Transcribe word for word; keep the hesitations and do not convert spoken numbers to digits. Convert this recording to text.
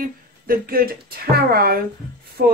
The Good Tarot for